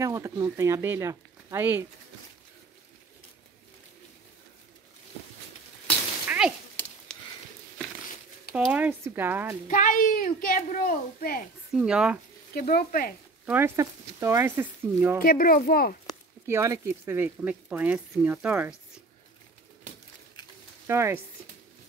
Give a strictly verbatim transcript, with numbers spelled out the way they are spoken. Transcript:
A outra que não tem abelha. Aí. Ai! Torce o galho. Caiu, quebrou o pé. Assim, ó. Quebrou o pé. Torce, torce assim, ó. Quebrou, vó. Aqui, olha aqui pra você ver como é que põe. É assim, ó. Torce. Torce.